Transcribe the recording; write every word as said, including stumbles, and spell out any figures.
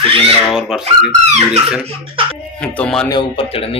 मेरा और बढ़ सके ड्यूरेशन। तो मान्य ऊपर चढ़ने।